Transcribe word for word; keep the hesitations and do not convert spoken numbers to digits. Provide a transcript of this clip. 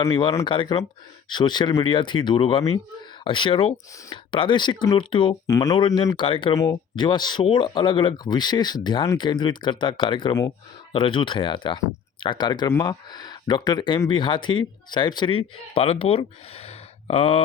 નિવારણ કાર્યક્રમ, સોશિયલ મીડિયાથી દૂરોગામી અસરો, પ્રાદેશિક નૃત્યો, મનોરંજન કાર્યક્રમો જેવા સોળ અલગ અલગ વિશેષ ધ્યાન કેન્દ્રિત કરતા કાર્યક્રમો રજૂ થયા હતા. આ કાર્યક્રમમાં ડૉક્ટર એમ વી હાથી સાહેબ શ્રી, પાલનપુર.